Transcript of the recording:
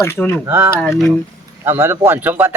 500 નું. હા. અમે તો 500.